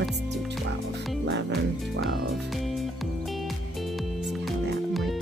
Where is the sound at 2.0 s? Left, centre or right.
Centre.